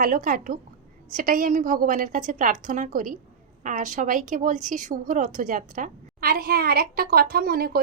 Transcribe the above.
ভালো কাটুক, সেটাই আমি ভগবানের কাছে প্রার্থনা করি। আর সবাইকে বলছি শুভ রথযাত্রা। আর হ্যাঁ, আর একটা কথা মনে।